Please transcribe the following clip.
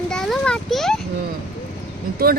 वाटी. तोंड.